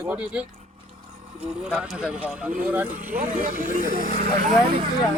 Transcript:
टाकणं साहेब.